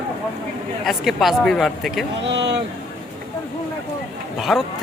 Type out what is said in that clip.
আজকে পাঁচবিবি হাট থেকে ভারত।